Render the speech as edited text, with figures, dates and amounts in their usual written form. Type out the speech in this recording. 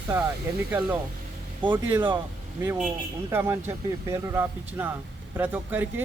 ఎన్నికల్లో పోటీలో మేము ఉంటామని చెప్పి పేర్లు రాపించిన ప్రతి ఒక్కరికి.